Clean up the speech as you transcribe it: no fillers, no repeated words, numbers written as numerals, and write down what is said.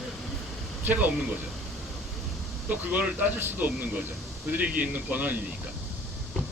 죄가 없는 거죠. 또 그거를 따질 수도 없는 거죠. 그들에게 있는 권한이니까.